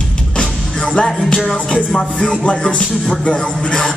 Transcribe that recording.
Latin girls kiss my feet like they're Superga.